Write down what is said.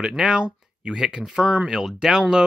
It now, you hit confirm, it'll download.